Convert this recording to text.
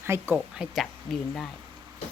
ให้เกาะให้จับยืนได้